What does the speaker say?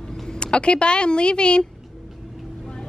Okay, bye, I'm leaving.